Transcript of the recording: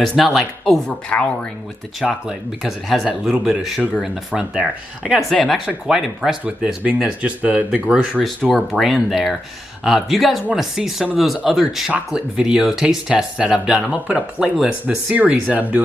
It's not like overpowering with the chocolate because it has that little bit of sugar in the front there. I gotta say, I'm actually quite impressed with this, being that it's just the grocery store brand there. If you guys want to see some of those other chocolate video taste tests that I've done, I'm gonna put a playlist, the series that I'm doing.